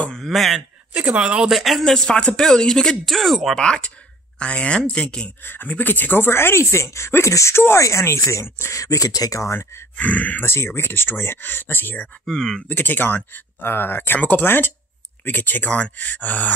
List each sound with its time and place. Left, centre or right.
0.1 s a man's voice: centre
0.9 s speech: right
1.2 s speech: centre
1.5 s speech: centre
2.0 s speech: centre
3.1 s speech: centre
3.5 s speech: centre
5.4 s speech: left
9.5 s speech: left
9.9 s speech: left
10.4 s speech: left
10.7 s speech: left
12.3 s speech: centre
12.6 s speech: left